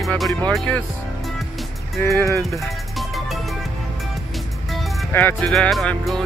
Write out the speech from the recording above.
My buddy Marcus, and after that I'm going